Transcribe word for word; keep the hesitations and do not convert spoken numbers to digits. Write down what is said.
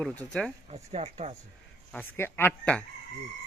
গরু চাচা? আজকে আটটা আছে। আজকে আটটা।